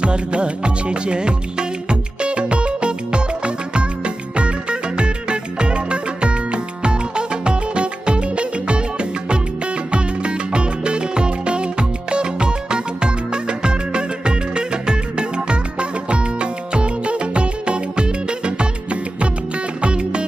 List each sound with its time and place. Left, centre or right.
0.0 s music of bollywood: right
9.9 s music: right